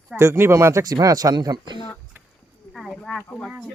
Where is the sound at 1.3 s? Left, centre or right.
Right.